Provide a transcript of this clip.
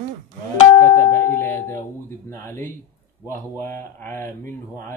وكتب إلى داود بن علي وهو عامله.